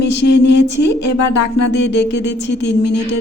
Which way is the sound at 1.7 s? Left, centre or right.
Left.